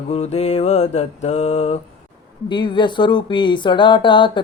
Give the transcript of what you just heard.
गुरुदेव दत्त. दिव्य स्वरूपी सडा टाक.